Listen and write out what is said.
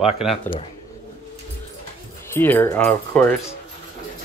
Walking out the door. Here, of course,